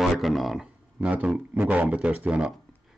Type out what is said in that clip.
Aikanaan. Näitä on mukavampi tietysti aina.